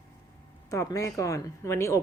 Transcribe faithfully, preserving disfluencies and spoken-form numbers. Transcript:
ตอบแม่ก่อน วันนี้อบ